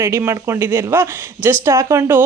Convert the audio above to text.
Ready ಮಾಡ್ಕೊಂಡಿದ್ದೆ ಅಲ್ವಾ, just ಹಾಕೊಂಡು.